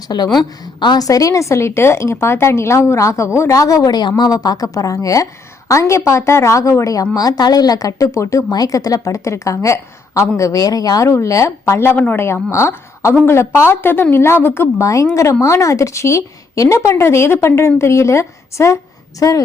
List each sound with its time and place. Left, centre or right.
0.1 s a woman's voice: left
0.6 s speech: left
3.8 s a woman's voice: left
4.2 s speech: left
7.2 s speech: left
8.4 s speech: left
11.1 s speech: left
11.9 s speech: left
12.2 s speech: left
14.8 s speech: left
19.2 s speech: left